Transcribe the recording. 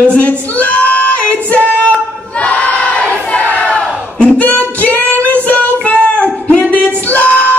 It's lights out! Lights out! And the game is over, and it's lights.